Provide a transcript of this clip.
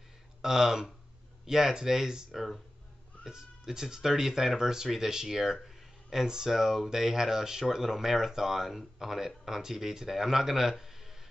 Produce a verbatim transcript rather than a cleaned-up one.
Um, yeah, today's or it's it's its thirtieth anniversary this year, and so they had a short little marathon on it on T V today. I'm not gonna.